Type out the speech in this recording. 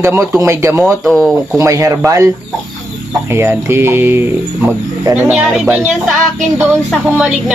Gamot kung may gamot o kung may herbal. Ayan, ti mag ano ng herbal. Nangyari din yan sa akin doon sa humalig.